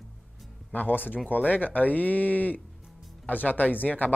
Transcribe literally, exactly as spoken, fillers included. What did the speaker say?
Na roça de um colega, aí as jataizinhas acabaram.